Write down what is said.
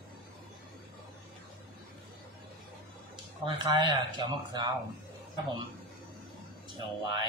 ก็คล้ายๆเกี่ยวมะเขือ ครับผม เขียวหวาย